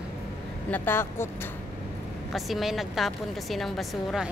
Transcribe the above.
Natakot. Kasi may nagtapon kasi ng basura.